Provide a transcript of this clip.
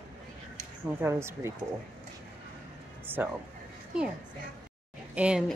I thought it was pretty cool. So, yeah. And